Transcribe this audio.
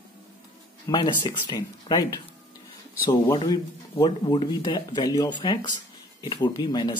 Minus 16, right? So what would be the value of x? It would be minus